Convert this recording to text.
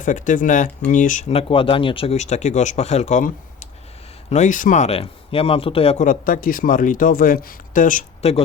Efektywne niż nakładanie czegoś takiego szpachelką. No i smary. Ja mam tutaj akurat taki smar litowy, też tego.